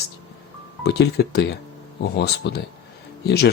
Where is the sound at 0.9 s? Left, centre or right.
Left.